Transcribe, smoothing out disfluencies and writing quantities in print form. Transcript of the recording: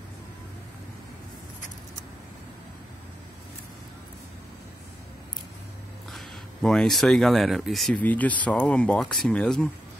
Bom, é isso aí, galera. Esse vídeo é só o unboxing mesmo.